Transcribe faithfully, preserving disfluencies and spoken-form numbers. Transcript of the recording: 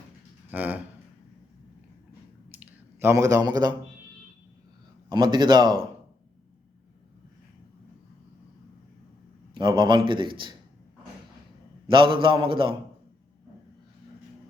হ্যাঁ, দাও আমাকে, দাও আমাকে, দাও আমার দিকে দাও। আমার বাবানকে দেখছে। দাও দাও দাও আমাকে দাও।